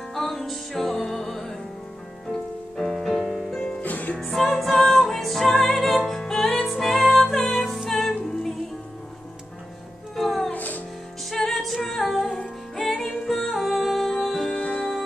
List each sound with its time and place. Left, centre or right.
0.1 s music: centre
2.8 s music: centre
3.8 s music: left
4.2 s music: centre
10.1 s music: centre
10.5 s music: left
11.2 s music: centre
14.5 s music: centre